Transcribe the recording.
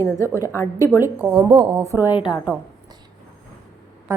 ഒരു അടിപൊളി കോംബോ ഓഫറുമായിട്ടാട്ടോ.